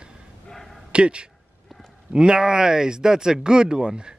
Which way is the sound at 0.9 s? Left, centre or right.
Right.